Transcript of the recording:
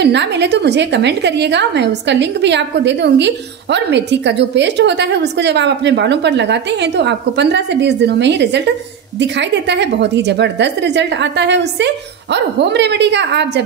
ना मिले तो मुझे कमेंट करिएगा, मैं उसका लिंक भी आपको दे दूंगी। और मेथी का जो पेस्ट होता है उसको जब आप अपने बालों पर लगाते हैं तो आपको 15 से 20 दिनों में ही रिजल्ट दिखाई देता है, बहुत ही ज़बरदस्त रिजल्ट आता है उससे। और होम रेमेडी का आप जब